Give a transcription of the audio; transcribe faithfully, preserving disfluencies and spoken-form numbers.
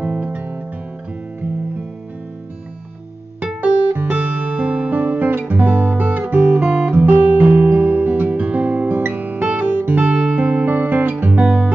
(no speech)